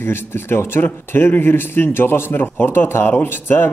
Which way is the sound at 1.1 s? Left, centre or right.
Left.